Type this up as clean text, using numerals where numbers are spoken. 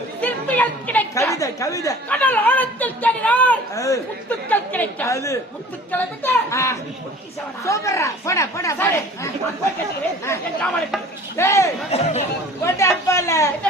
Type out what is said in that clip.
சிற்பிகள் கிடைக்கும். கவிதை கவிதை. கடல் ஆழத்தில் தேடினால் முத்துக்கள் கிடைக்கும். அது. முத்துக்களை விட சூப்பர்ரா, போடா போடா போடா. சரி, நான் போய் கேட்டுக்கிறேன். என் காவலுக்கு. டேய், போடா அப்பால.